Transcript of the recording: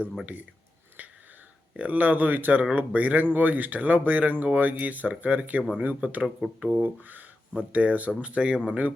ಮಟ್ಟಿಗೆ ಎಲ್ಲದು ವಿಚಾರಗಳು ಬಹಿರಂಗವಾಗಿ, ಇಷ್ಟೆಲ್ಲ ಬಹಿರಂಗವಾಗಿ ಸರ್ಕಾರಕ್ಕೆ ಮನವಿ ಪತ್ರ ಕೊಟ್ಟು ಮತ್ತು ಸಂಸ್ಥೆಗೆ ಮನವಿ.